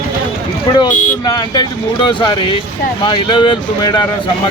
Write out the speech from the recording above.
ఇప్పుడు వస్తున్నా అంటే ఇది మూడోసారి మా ఇలవేల్పు మేడారం సమ్మక్క.